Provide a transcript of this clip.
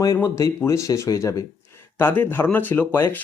সময়ের মধ্যেই পুড়ে শেষ হয়ে যাবে। তাদের ধারণা ছিল কয়েক।